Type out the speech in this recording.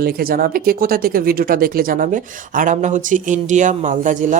লিখে জানাবে, কে কোথা থেকে ভিডিওটা দেখলে জানাবে। আর আমরা হচ্ছি ইন্ডিয়া, মালদা জেলা।